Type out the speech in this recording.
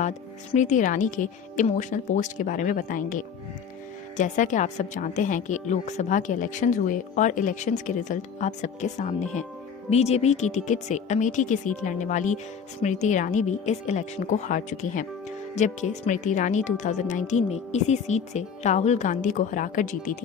बाद स्मृति ईरानी के emotional post के बारे में बताएंगे। जैसा कि आप सब जानते हैं कि लोकसभा के इलेक्शंस हुए और इलेक्शंस के रिजल्ट आप सबके सामने हैं। बीजेपी की टिकट से अमेठी की सीट लड़ने वाली स्मृति ईरानी भी इस इलेक्शन को हार चुकी हैं, जबकि स्मृति ईरानी 2019 में इसी सीट से राहुल गांधी को हराकर जीती थी।